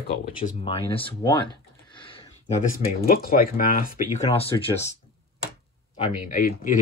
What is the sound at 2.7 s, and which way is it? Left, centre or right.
Speech, left.